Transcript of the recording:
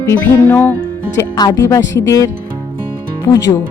বিভিন্ন যে আদিবাসীদের পুজো।